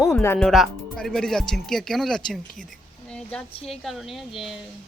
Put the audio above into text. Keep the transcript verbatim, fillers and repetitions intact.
অন্যান্যরা। বাড়ি বাড়ি যাচ্ছেন, কে কেন যাচ্ছেন, কি দেখ- এ, যাচ্ছি এই কারণে যে।